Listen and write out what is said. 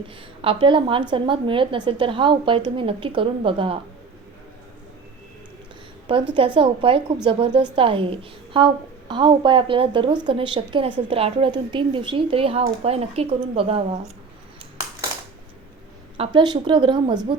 आपल्याला मान सन्मान मिळत नसेल तर हा उपाय तुम्ही नक्की करून बघा. परंतु त्याचा उपाय खूप जबरदस्त आहे. हा उपाय आपल्याला दररोज करणे शक्य नसेल तर आठवड्यातून 3 दिवशी तरी हा उपाय नक्की करून बघावा. आपला शुक्र ग्रह मजबूत.